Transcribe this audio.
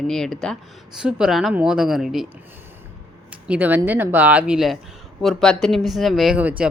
பண்ணி எடுத்தால் சூப்பரான மோதகம் ரெடி. இதை வந்து நம்ம ஆவியில் ஒரு 10 நிமிஷம் வேக வச்சா.